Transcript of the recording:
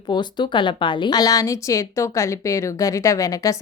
పోస్తూ కలపాలి. అలా అని చేత్తో కలిపేరు, గరిట వెనక.